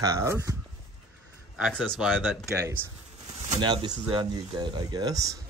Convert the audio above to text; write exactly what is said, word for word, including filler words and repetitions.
Have access via that gate. And now this is our new gate, I guess.